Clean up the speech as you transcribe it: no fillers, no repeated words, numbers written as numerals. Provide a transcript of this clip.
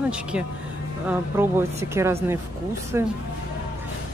Пробовать всякие разные вкусы.